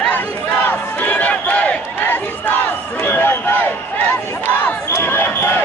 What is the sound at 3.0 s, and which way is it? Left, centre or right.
Run, left.